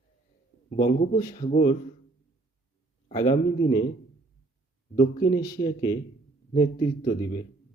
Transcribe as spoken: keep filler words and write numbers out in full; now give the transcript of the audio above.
বঙ্গোপসাগর আগামী দিনে দক্ষিণ এশিয়াকে নেতৃত্ব দিবে।